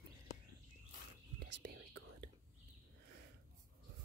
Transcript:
That's very good.